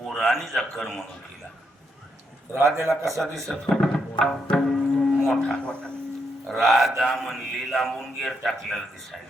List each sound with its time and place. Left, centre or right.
0.1 s a man's voice: centre
2.5 s a man's voice: right
3.2 s speech: centre
4.6 s a sound: centre
5.4 s speech: centre
6.5 s a man's voice: centre